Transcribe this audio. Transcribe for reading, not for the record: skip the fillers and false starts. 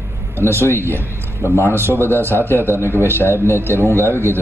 અને સૂઈ ગયા. એટલે માણસો બધા સાથે હતા અને કે ભાઈ સાહેબને અત્યારે ઊંઘ આવી ગઈ.